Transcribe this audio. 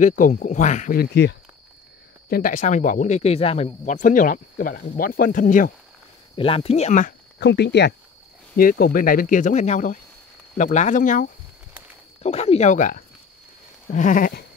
Cuối cùng cũng hòa với bên kia. Cho nên tại sao mình bỏ 4 cây cây ra, mình bón phân nhiều lắm các bạn ạ, bón phân thân nhiều để làm thí nghiệm mà không tính tiền. Như cùng bên này bên kia giống hệt nhau thôi, lộc lá giống nhau, không khác gì nhau cả.